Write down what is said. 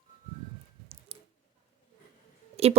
இப்போ.